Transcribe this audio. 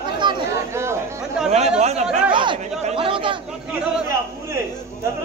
बहुत। 20 रुपया पूरे।